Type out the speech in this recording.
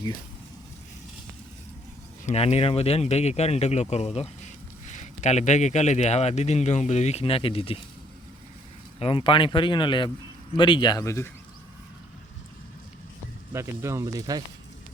ગયું. આ નિરણ બધી ને ભેગી કરીને ઢગલો કરવો હતો. કાલે ભેગી કરી લીધી. હવે દીદીને હું બધું વીખી નાખી દીધી. હવે આમ પાણી ફરી ગયું ને એટલે બરી જાય બધું. બાકી ભેહું બધી ખાય.